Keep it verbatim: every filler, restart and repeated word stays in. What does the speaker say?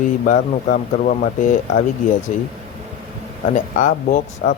બહારનું કામ કરવા માટે આવી ગયા છે. અને આ બોક્સ.